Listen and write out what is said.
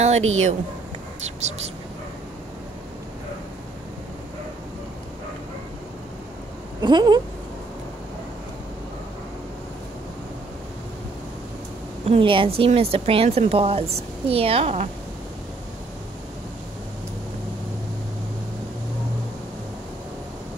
You. Yes, you Mr. Prancing Paws. Yeah.